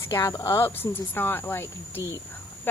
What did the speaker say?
Scab up since it's not like deep.